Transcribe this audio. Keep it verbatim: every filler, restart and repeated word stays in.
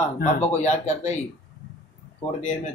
बाबा को याद करते ही थोड़ी देर में।